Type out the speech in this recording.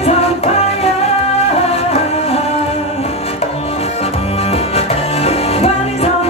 On fire. World is on.